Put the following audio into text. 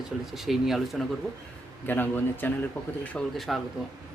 চলেছে সেই নিয়ে আলোচনা করব। জ্ঞানাঙ্গনের চ্যানেলের পক্ষ থেকে সকলকে স্বাগত।